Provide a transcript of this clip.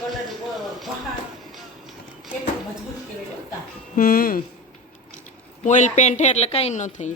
Colour કેટલું મજબૂત કહેવાય હો. ઓઇલ પેન્ટ એટલે કઈ ન થઈ.